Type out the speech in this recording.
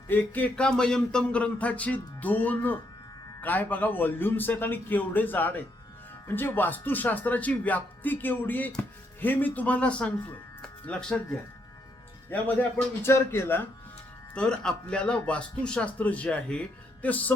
एकेका मयंतम ग्रंथाचे दोन काय बघा व्हॉल्युम्स आहेत आणि केवढे जाड आहेत. म्हणजे वास्तुशास्त्राची व्याप्ती केवढी आहे हे मी तुम्हाला सांगतोय, लक्षात घ्या. यामध्ये आपण विचार केला तर आपल्याला वास्तुशास्त्र जे आहे ते.